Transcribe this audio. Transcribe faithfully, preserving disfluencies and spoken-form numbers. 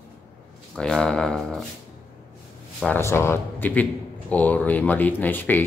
Kaya para sa tipid or maliit na space.